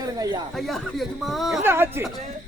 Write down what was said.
ஐயா. ஐயா எஜமா. என்ன ஆச்சு?